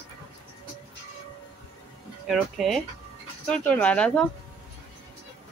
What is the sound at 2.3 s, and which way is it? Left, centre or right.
Speech, centre.